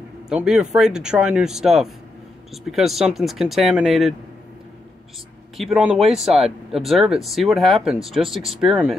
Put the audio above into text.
Don't be afraid to try new stuff. Just because something's contaminated, just keep it on the wayside. Observe it, see what happens. Just experiment.